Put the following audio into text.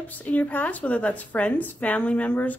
In your past, whether that's friends, family members,